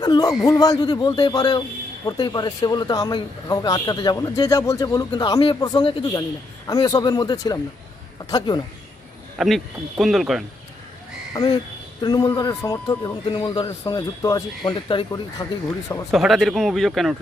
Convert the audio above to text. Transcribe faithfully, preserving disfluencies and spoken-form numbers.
লোক ভুলভাল যদি বলতেই পারে, করতেই পারে, সে বলে তো আমি কাউকে আটকাতে যাবো না। যে যা বলছে বলুক, কিন্তু আমি এ প্রসঙ্গে কিছু জানি না, আমি এসবের মধ্যে ছিলাম না আর থাকিও না। আপনি কোন দল করেন? আমি তৃণমূল দলের সমর্থক এবং তৃণমূল দলের সঙ্গে যুক্ত আছি, কন্ট্রাক্টারি করি, থাকি, ঘুরি সবার। তো হঠাৎ এরকম অভিযোগ কেন উঠল?